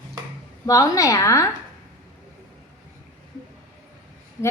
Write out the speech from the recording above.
బాగున్నాయా?